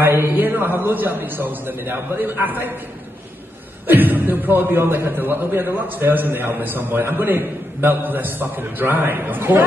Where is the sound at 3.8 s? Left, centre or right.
Right.